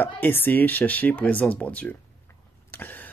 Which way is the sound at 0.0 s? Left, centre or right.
Left.